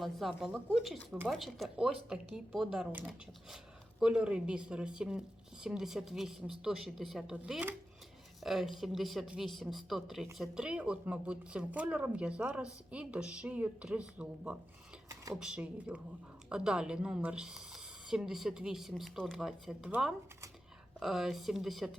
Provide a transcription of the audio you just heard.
За балакучість ви бачите ось такий подаруночок. Кольори бісеру 78 161, 78 133. От, мабуть, цим кольором я зараз і дошию тризуба, обшию його. А далі номер 78 122, 78.